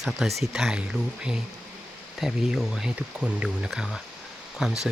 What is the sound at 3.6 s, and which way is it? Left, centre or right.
Speech, centre.